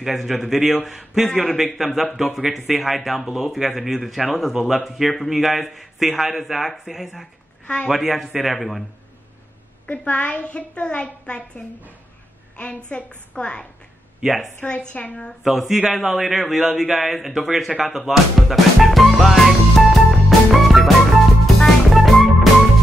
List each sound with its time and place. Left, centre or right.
0.0 s a man's voice: centre
7.6 s speech: left
7.9 s speech: centre
9.8 s a woman's voice: left
13.3 s a woman's voice: left
14.2 s speech: centre
14.8 s a woman's voice: left
15.4 s speech: centre
19.1 s music: centre